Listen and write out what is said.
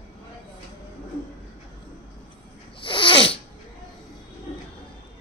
(no speech)